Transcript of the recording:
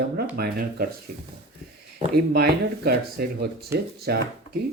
আমরা minor Katz শিখব। এই মাইনর কাটসের হচ্ছে চারটি।